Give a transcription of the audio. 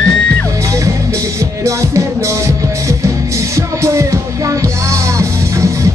No puedo entender lo que quiero hacer, no, no puedo entender si yo puedo cambiar.